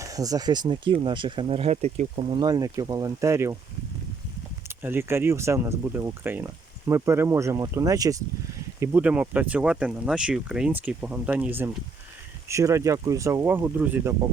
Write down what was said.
Захисників, наших енергетиків, комунальників, волонтерів, лікарів, все в нас буде Україна. Ми переможемо ту нечисть і будемо працювати на нашій українській богом даній землі. Щиро дякую за увагу, друзі, до побачення.